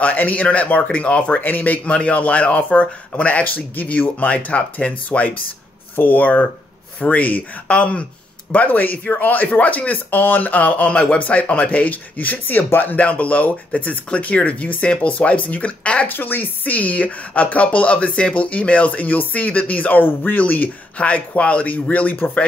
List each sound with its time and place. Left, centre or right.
0.0 s speech: left
1.4 s speech: left
1.9 s speech: left
8.5 s speech: left
16.1 s speech: left